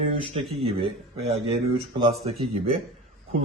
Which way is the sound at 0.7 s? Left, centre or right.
Centre.